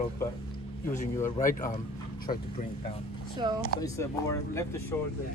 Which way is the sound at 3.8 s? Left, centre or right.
Centre.